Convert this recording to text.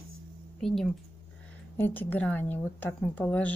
Видим эти грани. Вот так мы положили.